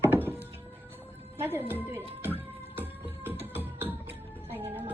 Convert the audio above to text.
မကျင်တွေ့တယ်။ ဆိုင်ကယ်ထဲမှာ။